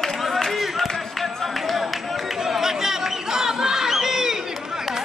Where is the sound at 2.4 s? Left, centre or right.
Centre.